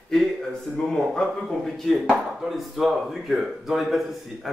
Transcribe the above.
Et c'est le moment un peu compliqué dans l'histoire, vu que dans les pâtisseries